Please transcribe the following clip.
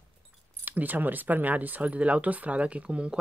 diciamo, risparmiare i soldi dell'autostrada, che comunque.